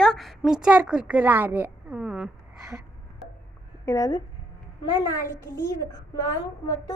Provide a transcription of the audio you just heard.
Mixture கொடுக்குறாரு. ம். என்னது? அம்மா, நாளைக்கு லீவு. மேம்க்கு மட்டும்.